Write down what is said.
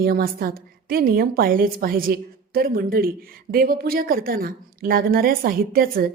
नियम असतात, ते नियम पाळलेच पाहिजे. तर मंडळी, देवपूजा करताना लागणाऱ्या साहित्याचं.